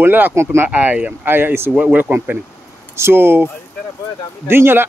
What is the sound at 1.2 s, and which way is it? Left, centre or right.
Speech, right.